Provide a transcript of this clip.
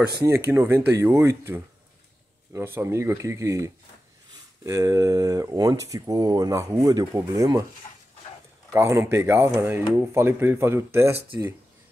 Corsinha aqui 98, nosso amigo aqui que ontem ficou na rua, deu problema, o carro não pegava, né? E eu falei para ele fazer o teste.